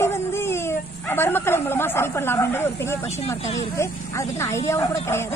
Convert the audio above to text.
வந்து வர்மக்கலை மூலமாக சரி பண்ணலாம் அப்படின்றது ஒரு பெரிய கொஸ்டின் மார்க்காகவே இருக்குது. அதை பற்றின ஐடியாவும் கூட கிடையாது.